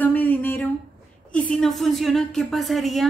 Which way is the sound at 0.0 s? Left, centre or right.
Centre.